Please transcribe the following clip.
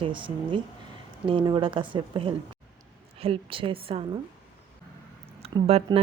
చేసింది. నేను కూడా కాసేపు హెల్ప్ చేశాను. బట్.